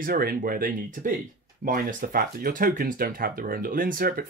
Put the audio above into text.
are in where they need to be, minus the fact that your tokens don't have their own little insert, but